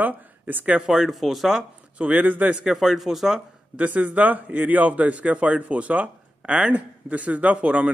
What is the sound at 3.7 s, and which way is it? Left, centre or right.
Speech, right.